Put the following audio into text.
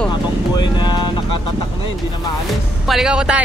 Habang buhay na nakatatak na, hindi na maalis. Balik ako tayo.